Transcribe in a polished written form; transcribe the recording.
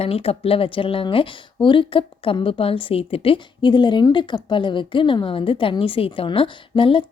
தனி கப்பில் வச்சிடலாங்க. 1 கப் கம்பு பால் சேர்த்துட்டு இதில் 2 கப் அளவுக்கு நம்ம வந்து தண்ணி சேர்த்தோன்னா நல்லா